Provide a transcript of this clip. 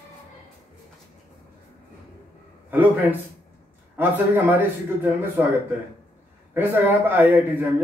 Hello friends, आप सभी का हमारे इस यूट्यूब चैनल में स्वागत है। फ्रेंड्स, अगर आप IIT jam.